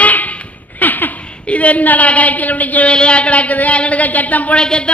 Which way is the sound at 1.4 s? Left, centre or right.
Left.